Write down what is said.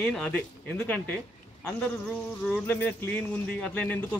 Main అదే, ఎందుకంటే అందరూ రోడ్ల మీద క్లీన్గా ఉంది అట్లా ఎందుకు.